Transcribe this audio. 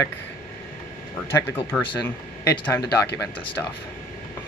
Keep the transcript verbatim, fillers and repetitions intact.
Or technical person, it's time to document this stuff.